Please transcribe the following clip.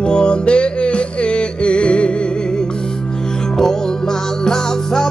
One day, all my life.